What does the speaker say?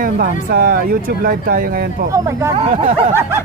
Ma'am, sa YouTube Live tayo ngayon po. Oh my God!